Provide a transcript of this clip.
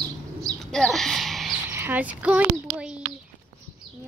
Ugh. How's it going, boy?